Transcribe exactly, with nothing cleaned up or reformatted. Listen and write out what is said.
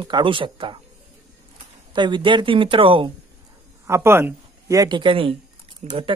काढू शकता. तर विद्यार्थी मित्र हो, आपण या ठिकाणी घटक.